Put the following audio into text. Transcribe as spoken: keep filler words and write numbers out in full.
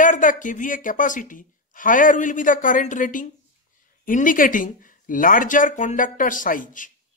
The K V A capacity, higher will be the current rating, indicating larger conductor size.